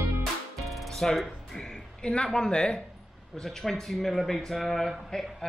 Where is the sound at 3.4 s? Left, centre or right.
Centre.